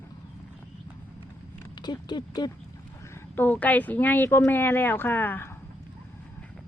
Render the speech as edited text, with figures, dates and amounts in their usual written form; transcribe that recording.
จึ๊ดจึ๊ดจึ๊ด โตไก่สิใหญ่กว่าแม่แล้วค่ะ